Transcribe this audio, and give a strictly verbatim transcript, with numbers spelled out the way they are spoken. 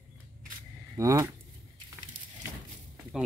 Đó. Con.